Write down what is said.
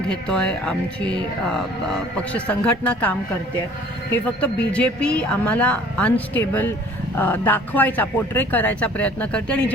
घेतोय, आमची पक्ष संघटना काम करते. हे फक्त BJP आम्हाला अनस्टेबल दाखवायचा, पोर्ट्रे करायचा प्रयत्न करते आणि.